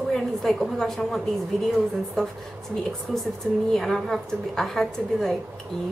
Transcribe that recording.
And he's like, oh my gosh, I want these videos and stuff to be exclusive to me, and I had to be like,